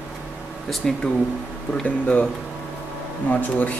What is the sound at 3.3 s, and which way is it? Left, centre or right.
Speech, left.